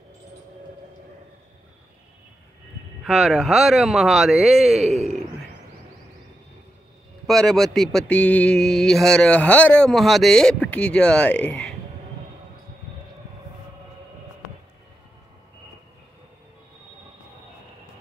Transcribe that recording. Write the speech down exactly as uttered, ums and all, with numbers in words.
হর হর মহাদেব, পার্বতীপতি হর হর মহাদেব কি জয়।